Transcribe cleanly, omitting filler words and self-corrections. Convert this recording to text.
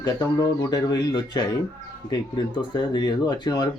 గతంలో 120 ఇళ్ళు వచ్చాయి. ఇంకా ఇప్పుడు ఎంత వస్తాయో తెలియదు. వచ్చిన వరకు.